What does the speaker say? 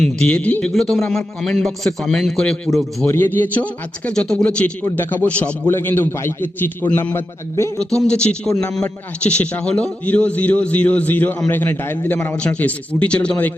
দিয়ে দিই, এগুলো তোমরা আমার কমেন্ট বক্সে কমেন্ট করে পুরো ভরিয়ে দিয়েছো। আজকের যতগুলো চিট কোড দেখাবো সবগুলো কিন্তু বাইকের cheat code number থাকবে। প্রথম যে চিট কোড নাম্বারটা আসছে সেটা হলো 0000। আমরা এখানে ডায়াল দিলাম আর আমাদের সঙ্গে স্কুটি ছিল, তোমরা।